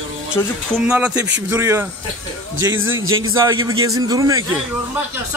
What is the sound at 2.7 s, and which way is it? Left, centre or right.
Speech, right.